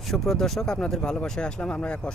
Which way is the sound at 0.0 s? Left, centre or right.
Centre.